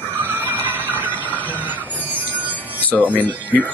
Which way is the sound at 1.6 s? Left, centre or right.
Right.